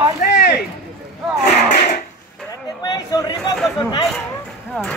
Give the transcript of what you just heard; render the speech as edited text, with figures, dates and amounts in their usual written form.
Espérate, güey, son Reebok o son Nike.